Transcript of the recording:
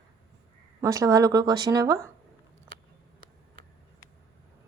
মশলা ভালো করে কষিয়ে নেব।